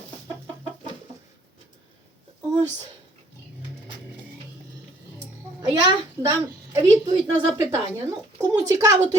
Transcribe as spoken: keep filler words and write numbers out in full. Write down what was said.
Ось. А я дам відповідь на запитання. Ну, кому цікаво, то.